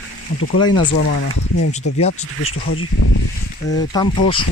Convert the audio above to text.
No tu kolejna złamana. Nie wiem, czy to wiatr, czy to ktoś tu chodzi. Tam poszło.